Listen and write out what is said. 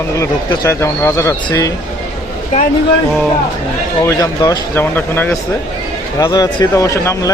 লঞ্চগুলো ঢুকতে চায়, যেমন রাজারহাট সি ও অভিযান 10, যেমনটা শোনা গেছে। রাজারহাট সিতে অবশ্য নাম।